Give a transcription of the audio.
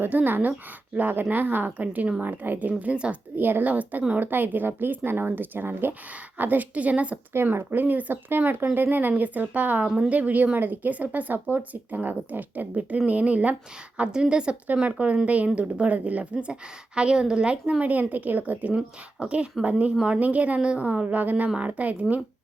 ನಾನು ವ್ಲಾಗನ್ನು ಕಂಟಿನ್ಯೂ ಮಾಡ್ತಾ ಇದ್ದೀನಿ ಫ್ರೆಂಡ್ಸ್. ಯಾರೆಲ್ಲ ಹೊಸ್ದಾಗಿ ನೋಡ್ತಾ ಇದ್ದೀರಾ, ಪ್ಲೀಸ್ ನನ್ನ ಒಂದು ಚಾನಲ್ಗೆ ಆದಷ್ಟು ಜನ ಸಬ್ಸ್ಕ್ರೈಬ್ ಮಾಡ್ಕೊಳ್ಳಿ. ನೀವು ಸಬ್ಸ್ಕ್ರೈಬ್ ಮಾಡ್ಕೊಂಡ್ರೇ ನನಗೆ ಸ್ವಲ್ಪ ಮುಂದೆ ವಿಡಿಯೋ ಮಾಡೋದಕ್ಕೆ ಸ್ವಲ್ಪ ಸಪೋರ್ಟ್ ಸಿಕ್ದಂಗೆ ಆಗುತ್ತೆ ಅಷ್ಟೇ. ಅದು ಬಿಟ್ಟರೆ ಇನ್ನೇನೂ ಇಲ್ಲ. ಅದರಿಂದ ಸಬ್ಸ್ಕ್ರೈಬ್ ಮಾಡ್ಕೊಳ್ಳೋದ್ರಿಂದ ಏನು ದುಡ್ಡು ಬರೋದಿಲ್ಲ ಫ್ರೆಂಡ್ಸ್. ಹಾಗೆ ಒಂದು ಲೈಕ್ನ ಮಾಡಿ ಅಂತ ಕೇಳ್ಕೊತೀನಿ. ಓಕೆ, ಬನ್ನಿ, ಮಾರ್ನಿಂಗೇ ನಾನು ವ್ಲಾಗನ್ನು ಮಾಡ್ತಾಯಿದ್ದೀನಿ.